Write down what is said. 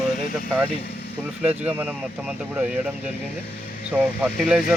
ఏదైతే paddy full ఫ్లెజ్గా మనం మొత్తం అంతా కూడా వేయడం జరిగింది. So fertiliser.